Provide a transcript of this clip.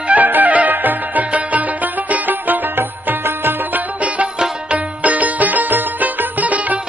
(no speech)